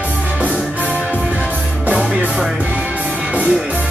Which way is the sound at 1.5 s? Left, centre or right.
Right.